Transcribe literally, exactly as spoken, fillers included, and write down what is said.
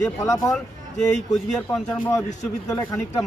যে ফলাফল যে এই কোচবিহার পঞ্চানন বিশ্ববিদ্যালয় খানিকটা।